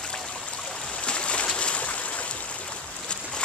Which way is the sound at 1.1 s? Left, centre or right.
Left.